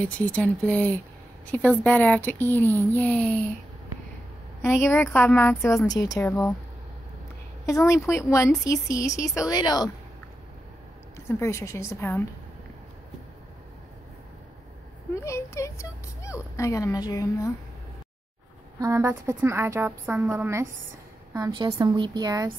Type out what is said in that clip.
She's trying to play. She feels better after eating. Yay. And I gave her a Clavamox. It wasn't too terrible. It's only 0.1 cc. She's so little. I'm pretty sure she's a pound. It's so cute. I gotta measure him though. I'm about to put some eye drops on Little Miss. She has some weepy eyes.